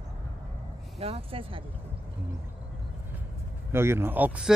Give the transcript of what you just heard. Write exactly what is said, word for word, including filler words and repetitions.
여학세살이. 음. 여기는 억새.